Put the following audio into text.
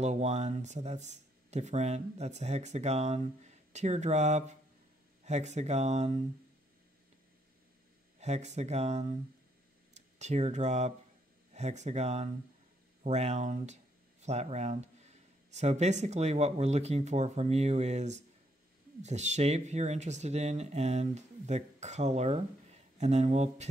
One, so that's different. That's a hexagon, teardrop, hexagon, hexagon, teardrop, hexagon, round, flat round. So basically what we're looking for from you is the shape you're interested in and the color, and then we'll